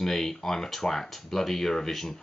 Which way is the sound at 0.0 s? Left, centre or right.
Centre.